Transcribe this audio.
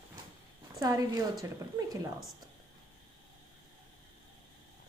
Sari view వచ్చేటప్పటికి మీకు ఇలా వస్తుంది.